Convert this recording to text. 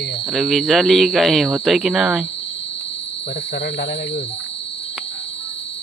अरे विजाली काय होतंय की नाही? परत सरळ डालायला लागेल.